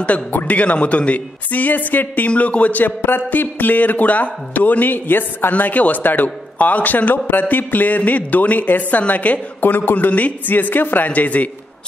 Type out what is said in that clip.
అంత గుడ్డిగా నమ్ముతుంది. సిఎస్కే టీంలోకి వచ్చే ప్రతి ప్లేయర్ కూడా ధోని ఎస్ అన్నాకే వస్తాడు. ఆక్షన్లో ప్రతి ప్లేయర్ని ధోని ఎస్ అన్నాకే కొనుక్కుంటుంది సిఎస్కే ఫ్రాంచైజీ.